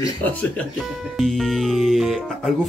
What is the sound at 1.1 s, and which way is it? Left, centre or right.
Music, centre.